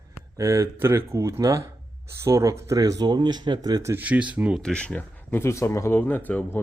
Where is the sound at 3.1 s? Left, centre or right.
Right.